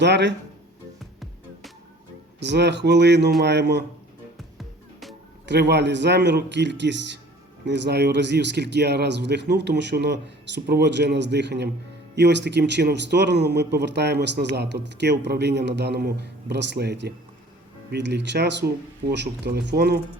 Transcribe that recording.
Удари за хвилину маємо. Тривалість заміру, кількість, не знаю, разів, скільки я раз вдихнув, тому що воно супроводжує нас диханням. І ось таким чином в сторону ми повертаємось назад. От таке управління на даному браслеті. Відлік часу, пошук телефону.